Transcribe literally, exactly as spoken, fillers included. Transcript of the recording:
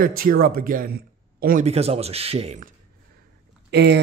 To tear up again, only because I was ashamed. And